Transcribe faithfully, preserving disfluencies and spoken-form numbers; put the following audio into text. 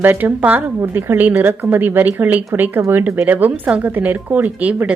மற்றும் பாரவூர்திகளின் இறக்குமதி வரிகளை குறைக்க வேண்டும் எனவும் சங்கத்தினர் கோரிக்கை விடுத்தனர்.